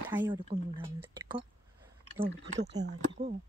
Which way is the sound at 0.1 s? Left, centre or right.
Centre.